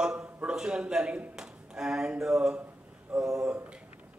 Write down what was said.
Production and planning, and.